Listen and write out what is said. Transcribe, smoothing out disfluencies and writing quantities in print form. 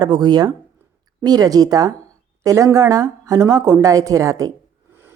बघूया. मी रजिता, तेलंगणा, हनुमाकोंडा येथे राहते.